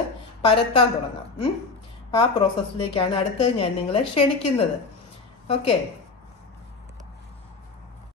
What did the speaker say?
പരത്താൻ തുടങ്ങാം. ആ പ്രോസസ്സിലേക്കാണ് അടുത്തത് ഞാൻ നിങ്ങളെ ക്ഷണിക്കുന്നത്. ഓക്കെ.